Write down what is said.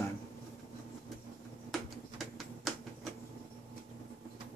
Time.